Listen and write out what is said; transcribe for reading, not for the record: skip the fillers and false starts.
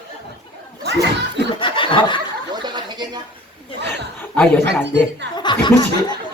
여자가 되겠냐? 아, 여자는 안 돼. 그렇지.